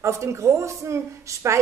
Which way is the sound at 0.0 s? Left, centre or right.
Right.